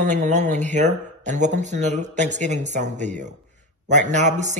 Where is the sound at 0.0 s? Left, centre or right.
Right.